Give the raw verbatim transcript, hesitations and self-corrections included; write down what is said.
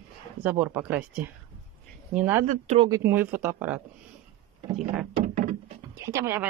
Забор покрасьте. Не надо трогать мой фотоаппарат. Тихо.